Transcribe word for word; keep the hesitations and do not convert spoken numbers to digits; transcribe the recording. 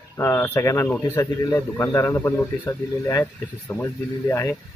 सगळ्यांना नोटिसा दिलेल्या आहेत, दुकानदारांना पण नोटिसा दिलेल्या आहेत, तशी समज दिलेली आहे.